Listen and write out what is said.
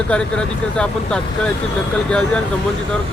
कार्यकारी अधिकारी आपण तात्काळ याची दखल घ्यावी आणि संबंधितावर.